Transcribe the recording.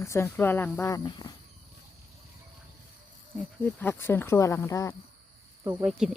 สวนครัวหลังบ้านนะคะ มีพืชผักสวนครัวหลังบ้าน ปลูกไว้กิน